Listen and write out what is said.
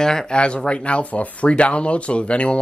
There as of right now for free download. So if anyone